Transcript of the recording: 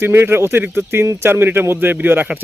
মিনিটের অতিরিক্ত 3-4 মিনিটের মধ্যে ভিডিও রাখার।